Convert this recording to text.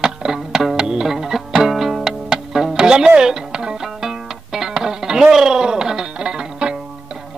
Nzamle. Mor.